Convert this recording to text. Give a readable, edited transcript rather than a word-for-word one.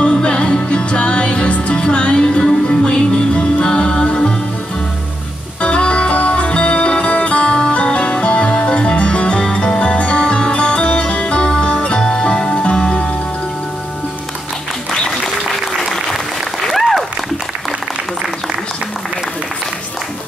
Back to tigers to try to win you love.